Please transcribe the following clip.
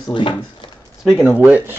Sleeves. Speaking of which,